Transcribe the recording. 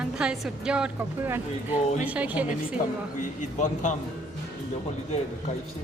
ารไทยสุดยอดกว่าเพื่อน We go ไม่ใช่ eat how many KFC หรอ time? We eat one time in the holiday, the KFC.